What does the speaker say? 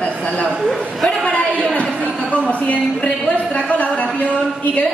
Al lado. Pero para ello necesito, como siempre, vuestra colaboración y que